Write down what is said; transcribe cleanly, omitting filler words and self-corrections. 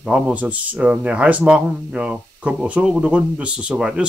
Da haben wir uns jetzt nicht heiß machen. Wir kommen auch so über die Runden, bis es soweit ist.